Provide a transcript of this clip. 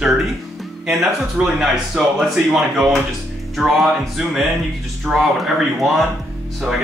Sturdy. And that's what's really nice. So let's say you want to go and just draw and zoom in. You can just draw whatever you want. So I